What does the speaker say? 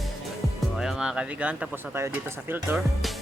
So ayan mga kaibigan, tapos na tayo dito sa filter.